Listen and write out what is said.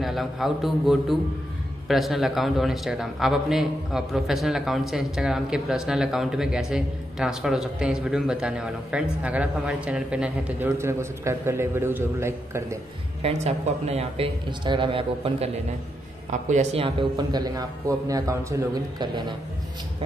वाला हूँ how to go to personal account on Instagram. आप अपने प्रोफेशनल अकाउंट से इंस्टाग्राम के पर्सनल अकाउंट में कैसे ट्रांसफ़र हो सकते हैं, इस वीडियो में बताने वाला हूँ। फ्रेंड्स, अगर आप हमारे चैनल पर नए हैं तो ज़रूर चैनल को सब्सक्राइब कर ले, वीडियो जरूर लाइक कर दें। फ्रेंड्स, आपको अपना यहाँ पे Instagram app open कर लेना है। आपको जैसे यहाँ पे ओपन कर लेना, आपको अपने अकाउंट से लॉगिन कर लेना है।